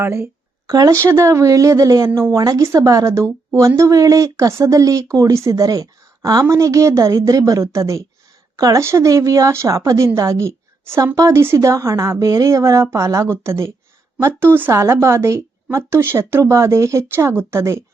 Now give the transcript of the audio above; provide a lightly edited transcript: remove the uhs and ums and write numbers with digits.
ಕಳಶದ ವೀಳ್ಯದೆಲೆಯನ್ನು ಒಣಗಿಸಬಾರದು. ಒಂದು ವೇಳೆ ಕಸದಲ್ಲಿ ಕೂಡಿಸಿದರೆ ಆ ಮನೆಗೆ ದರಿದ್ರಿ ಬರುತ್ತದೆ. ಕಳಶದೇವಿಯ ಶಾಪದಿಂದಾಗಿ ಸಂಪಾದಿಸಿದ ಹಣ ಬೇರೆಯವರ ಪಾಲಾಗುತ್ತದೆ ಮತ್ತು ಸಾಲಬಾಧೆ ಮತ್ತು ಶತ್ರುಬಾಧೆ ಹೆಚ್ಚಾಗುತ್ತದೆ.